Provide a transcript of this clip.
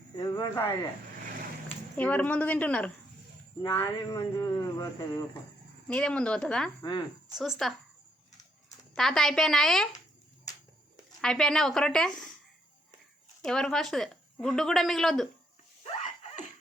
ఎవరు తాగలే. ఎవరు ముందు తింటున్నారు? నాదే ముందు పోతుంది. నీదే ముందు పోతుందా? చూస్తా. తాత అయిపోయినాయే? అయిపోయినా ఒక రొట్టె? ఎవరు ఫస్ట్? గుడ్డు కూడా మిగిలొద్దు.